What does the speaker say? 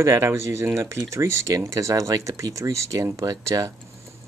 That I was using the P3 skin because I like the P3 skin, but.